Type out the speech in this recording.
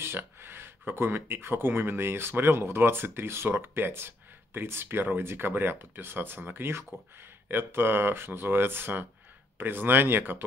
В каком именно я не смотрел, но в 23:45 31 декабря подписаться на книжку. Это, что называется, признание, которое